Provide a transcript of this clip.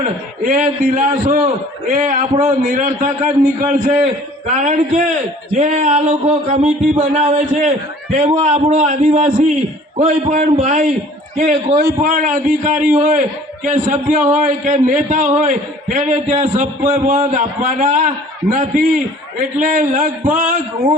એ દિલાસો એ આપણો નિરર્થક જ નીકળશે, કારણ કે જે આ લોકો કમિટી બનાવે છે તેમાં આપણો આદિવાસી કોઈ પણ ભાઈ કે કોઈ પણ અધિકારી હોય કે સભ્ય હોય કે નેતા હોય, તેને ત્યાં સભ્યપદ આપવાના નથી. એટલે લગભગ હું.